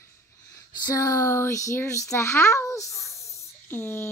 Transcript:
So here's the house.